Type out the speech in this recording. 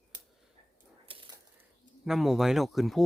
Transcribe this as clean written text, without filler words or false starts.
นำบ่ไหวแล้วขึ้นภู